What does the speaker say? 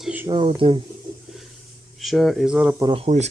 Ще один. Ще, і зараз порахую.